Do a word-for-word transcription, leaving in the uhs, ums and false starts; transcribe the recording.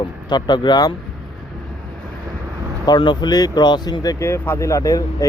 Chittagong Karnaphuli crossing থেকে ফাজিলহাটের।